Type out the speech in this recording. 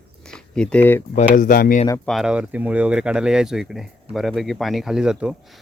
इथे बऱ्याचदा आम्ही आहे ना पारावरती मुळे वगैरे काढायला यायचो. इकडे बऱ्यापैकी पाणी खाली जातो.